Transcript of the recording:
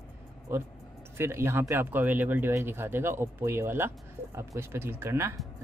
और फिर यहाँ पे आपको अवेलेबल डिवाइस दिखा देगा ओप्पो ये वाला, आपको इस पर क्लिक करना।